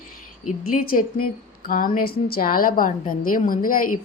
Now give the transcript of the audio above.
Idli chutney combination చాలా బాగుంటుంది. ముందుగా ఈ